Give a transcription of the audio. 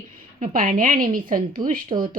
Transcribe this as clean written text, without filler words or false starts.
पाण्याने मी संतुष्ट होतो.